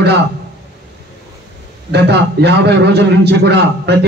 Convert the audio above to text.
కూడా గత 50 రోజుల నుంచి కూడా ప్రతి